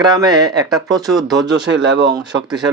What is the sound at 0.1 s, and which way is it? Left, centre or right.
Speech, centre.